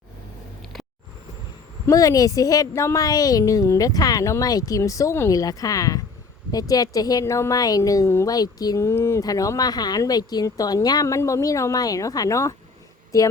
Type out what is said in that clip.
มื้อนี้สิเฮ็ดหน่อไม้นึ่งเด้อค่ะหน่อไม้กิมซุ่งนี่ล่ะค่ะแม่แจ๊ดจะเฮ็ดหน่อไม้นึ่งไว้กินถนอมอาหารไว้กินตอนยามมันบ่มีหน่อไม้เนาะค่ะเนาะ เตรียม